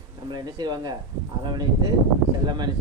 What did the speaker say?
நம்மளை என்ன செய்வாங்க? அரவணைத்து செல்லமாக என்ன.